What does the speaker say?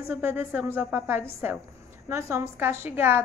Desobedecemos ao Papai do Céu. Nós somos castigados.